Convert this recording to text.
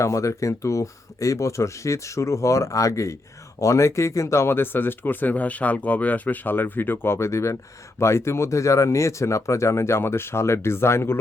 আমাদের কিন্তু এই বছর শীত শুরু হওয়ার আগেই অনেকেই কিন্তু আমাদের সাজেস্ট করছেন, ভাই শাল কবে আসবে, শালের ভিডিও কবে দিবেন। বা ইতিমধ্যে যারা নিয়েছেন আপনারা জানেন যে আমাদের শালের ডিজাইনগুলো।